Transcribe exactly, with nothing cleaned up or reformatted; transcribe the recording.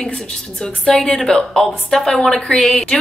Because I've just been so excited about all the stuff I want to create.